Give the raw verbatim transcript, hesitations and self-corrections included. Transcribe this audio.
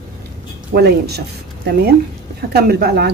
ولا ينشف. تمام. هكمل بقى العجن.